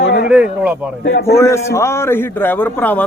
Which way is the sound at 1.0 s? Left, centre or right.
Left.